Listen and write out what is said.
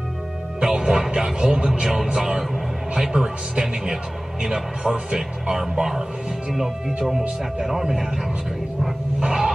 Belfort got hold of Jones' arm, hyperextending it in a perfect armbar. Even though Vitor almost snapped that arm in half, that was crazy.